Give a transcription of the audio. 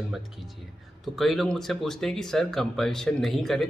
मत कीजिए। तो कई लोग मुझसे पूछते हैं कि सर कंपल्शन नहीं करें।